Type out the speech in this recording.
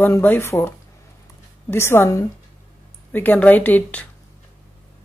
1 by 4. This one we can write it.